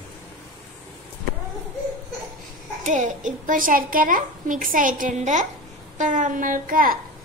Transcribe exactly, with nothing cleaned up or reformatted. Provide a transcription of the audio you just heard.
ഇപ്പൊ ശർക്കര മിക്സ് ആയിട്ടുണ്ട്. ഇപ്പൊ നമ്മൾക്ക്.